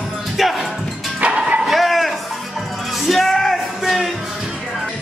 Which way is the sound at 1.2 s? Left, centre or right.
Right.